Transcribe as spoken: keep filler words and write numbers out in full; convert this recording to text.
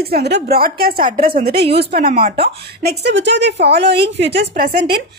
வந்துட்டு broadcast address வந்துட்டு use பண்ண மாட்டோம். Next, which of the following features present in